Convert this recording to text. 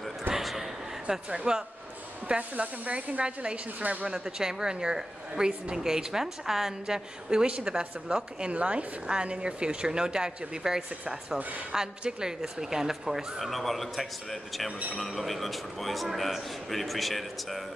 The culture. That's right. Well, best of luck and very congratulations from everyone at the Chamber on your recent engagement, and we wish you the best of luck in life and in your future. No doubt you'll be very successful, and particularly this weekend, of course. No bother. Look, thanks to the Chamber for putting on a lovely lunch for the boys, and really appreciate it.